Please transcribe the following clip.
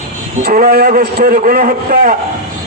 জুলাই আগস্টের গণহত্যা।